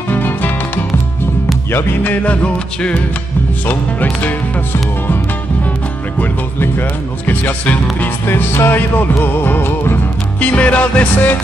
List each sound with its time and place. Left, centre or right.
0.1 s music: left
1.7 s speech: left
2.2 s music: left
6.1 s speech: left
10.4 s music: left